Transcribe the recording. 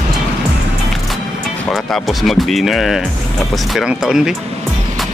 Pagkatapos mag-dinner. Tapos pirang taon di?